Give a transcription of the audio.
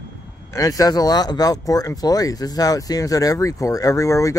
And it says a lot about court employees. This is how it seems at every court, everywhere we go.